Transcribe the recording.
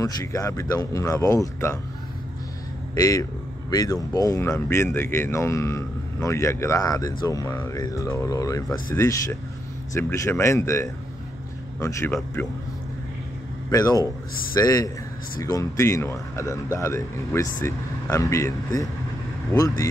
Ci capita una volta e vede un po' un ambiente che non gli aggrada, insomma, che lo infastidisce, semplicemente non ci va più. Però se si continua ad andare in questi ambienti vuol dire